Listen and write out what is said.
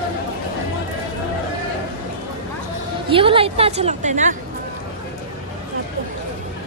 ये वाला इतना अच्छा लगता है ना।